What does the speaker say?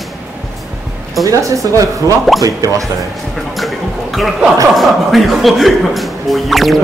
飛び出しすごいふわっといってましたね。なんかよくわからんかった。おいよ。